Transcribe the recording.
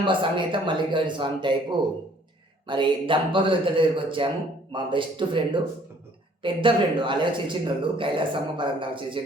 సమేత మల్లికార్జున స్వామి type మరి దంపతుల ఇద్దరి దగ్గరికి వచ్చాము. మా బెస్ట్ ఫ్రెండ్, పెద్ద ఫ్రెండ్, అలాగే చిన్న చిన్నోళ్ళు కైలాసమ్మ పరంధామ చిన్న.